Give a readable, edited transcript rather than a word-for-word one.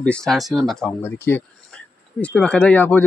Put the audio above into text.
विस्तार से मैं बताऊंगा। देखिए इस पर बाकायदा आपको।